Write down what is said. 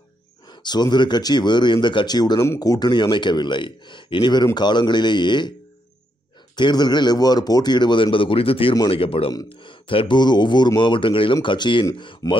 சுதந்திர கட்சி வேறு எந்த கட்சியுடனும் கூட்டணி அமைக்கவில்லை. இனிவரும் காலங்களிலேயே தேர்தல்களில் எவ்வாறு போட்டியிடுவது என்பது குறித்து தீர்மானிக்கப்படும். தற்போது ஒவ்வொரு மாவட்டங்களிலும் கட்சியின்